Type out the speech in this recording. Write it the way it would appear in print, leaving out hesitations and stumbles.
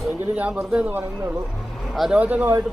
എങ്കിലും ഞാൻ വെറുതെ എന്ന് പറയുന്നേ ഉള്ളൂ. അരോചകമായിട്ട്.